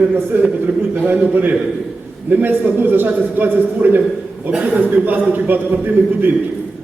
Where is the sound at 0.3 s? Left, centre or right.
Right.